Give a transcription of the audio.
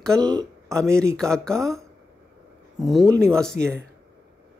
America का मूल निवासी है।